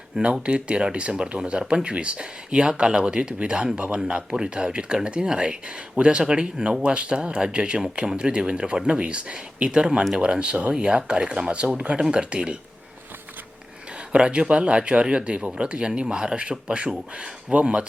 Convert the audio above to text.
9 ते 13 डिसेंबर 2025 या कालावधीत विधान भवन, नागपूर इथं आयोजित करण्यात येणार आहे. उद्या सकाळी 9 वाजता राज्याचे मुख्यमंत्री देवेंद्र फडणवीस इतर मान्यवरांसह या कार्यक्रमाचं उद्घाटन करतील. राज्यपाल आचार्य देवव्रत यांनी महाराष्ट्र पशु व मत्स्य